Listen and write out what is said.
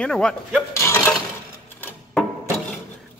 In or what? Yep.